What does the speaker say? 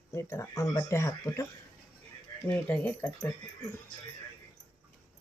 ಈ ಥರ ಒಂದು ಬಟ್ಟೆ ಹಾಕ್ಬಿಟ್ಟು ನೀಟಾಗಿ ಕಟ್ಟಬೇಕು.